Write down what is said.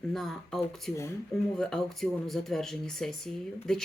На аукціон. Умови аукціону затверджені сесією, де